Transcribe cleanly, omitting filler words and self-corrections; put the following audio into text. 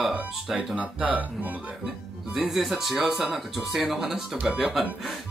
主体となったものだよね。全然さ、違うさ、なんか女性の話とかでは。